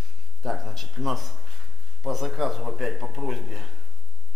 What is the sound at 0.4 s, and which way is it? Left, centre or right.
Speech, centre.